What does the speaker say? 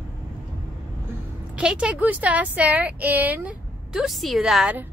¿Qué te gusta hacer en tu ciudad?